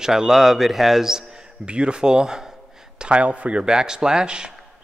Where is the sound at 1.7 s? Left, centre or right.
Right.